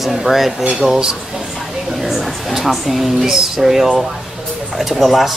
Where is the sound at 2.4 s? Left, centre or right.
Centre.